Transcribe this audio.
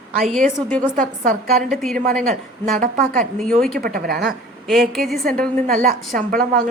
IAS ഉദ്യോഗസ്ഥർ സർക്കാരിന്റെ തീരുമാനങ്ങൾ നടപ്പാക്കാൻ നിയോഗിക്കപ്പെട്ടവരാണ്. AKG സെന്ററിൽ നിന്നല്ല ശമ്പളം വാങ്ങുന്നത്.